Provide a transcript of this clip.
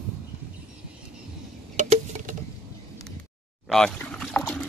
Rồi.